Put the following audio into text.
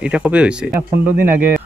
এটা কবে হয়েছে? 15 দিন আগে।